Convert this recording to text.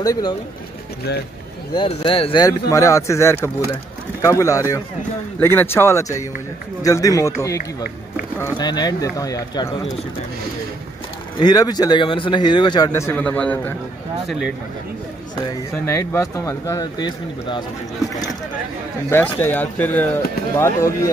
थोड़े पिलाओगे? जहर। जहर जहर जहर भी तुम्हारे हाथ से जहर कबूल है। कब बुला रहे हो? लेकिन अच्छा वाला चाहिए मुझे, जल्दी मौत हो। एक ही बात, साइनाइड देता हूँ यार, चाटोगे उसी टाइम। हीरा भी चलेगा, मैंने सुना हीरे को चाटने से बंदा मार जाता है। उससे लेट मत करना। सही है। साइनाइड बस तुम हल्का सा टेस्ट भी नहीं बता सकते। बेस्ट है यार, फिर बात होगी।